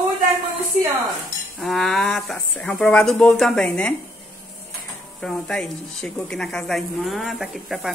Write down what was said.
E da irmã Luciana. Ah, tá certo. Vamos provar do bolo também, né? Pronto, aí. Chegou aqui na casa da irmã, tá aqui preparando.